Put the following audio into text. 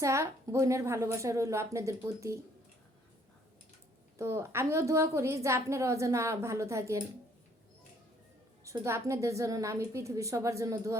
বোনের ভালোবাসা রইল আপনাদের প্রতি। তো আমিও দোয়া করি যে আপনারাও যেন ভালো থাকেন। শুধু আপনাদের জন্য না, আমি পৃথিবীর সবার জন্য দোয়া।